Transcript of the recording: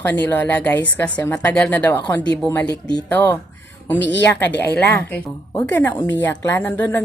Ako ni Lola, guys, kasi matagal na daw ako hindi bumalik dito. Umiiyak ka di Ayla. Okay. Huwag ka na umiyak la. Nandun lang.